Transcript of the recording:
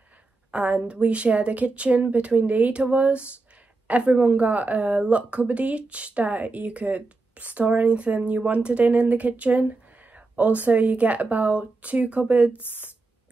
And we shared a kitchen between the eight of us. Everyone got a lock cupboard each that you could store anything you wanted in the kitchen. Also, you get about two cupboards.